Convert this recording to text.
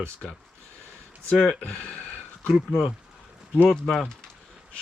Це крупноплодна.